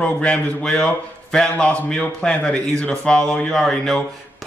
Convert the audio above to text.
Programs as well. Fat loss meal plans that are easy to follow. You already know.